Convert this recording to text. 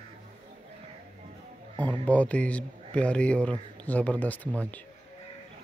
اور بہت ہی پیاری اور زبردست مجھ۔